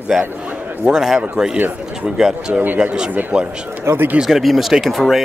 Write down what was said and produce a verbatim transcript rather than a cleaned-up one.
That we're going to have a great year because we've got uh, we've got some good players. I don't think he's going to be mistaken for Ray.